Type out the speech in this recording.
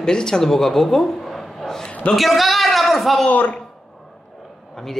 ¿Ves echando poco a poco? ¡No quiero cagarla, por favor! A mí.